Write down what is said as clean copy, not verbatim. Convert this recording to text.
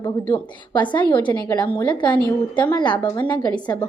ಹೊಸ ಯೋಜನೆಗಳ ಮೂಲಕ ನೀವು ಉತ್ತಮ ಲಾಭವನ್ನು ಗಳಿಸಬಹುದು.